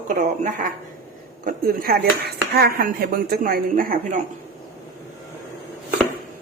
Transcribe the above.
กรอบนะคะ ก่อนอื่นค่ะเดี๋ยวพาหั่นให้เบิ่งจักหน่อยหนึงนะคะ พี่น้อง